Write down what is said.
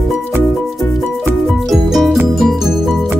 (no speech)